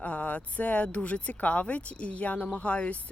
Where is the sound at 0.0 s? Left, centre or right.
Left.